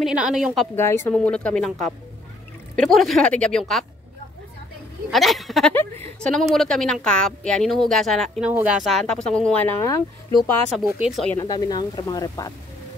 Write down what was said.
Inaano yung cup, guys, namumulot kami ng cup. Pinupulot na natin Jab yung cup. So namumulot kami ng cup. Yan, hinuhugasan, tapos nangunguha ng lupa sa bukid. So ayan, ang dami ng mga repat.